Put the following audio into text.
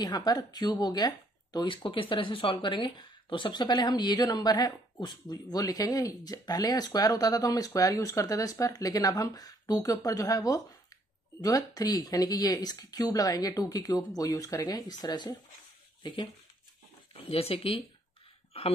यहाँ पर क्यूब हो गया, तो इसको किस तरह से सॉल्व करेंगे, तो सबसे पहले हम ये जो नंबर है उस वो लिखेंगे। पहले यहाँ स्क्वायर होता था तो हम स्क्वायर यूज़ करते थे इस पर, लेकिन अब हम 2 के ऊपर जो है वो जो है 3 यानी कि ये इसकी क्यूब लगाएंगे, 2 की क्यूब वो यूज़ करेंगे इस तरह से। देखिए जैसे कि हम